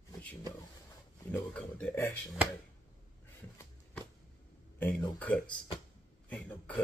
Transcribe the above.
But you know what come with that action, right? Ain't no cuts. Ain't no cuts.